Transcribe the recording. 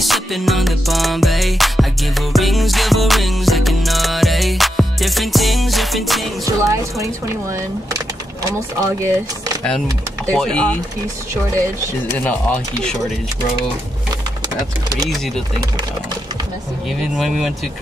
Sipping on the Bombay. I give her rings, like an all. Different things, different things. July 2021, almost August. And There's an ahi shortage. Is in an ahi shortage, bro. That's crazy to think about. Even when we went to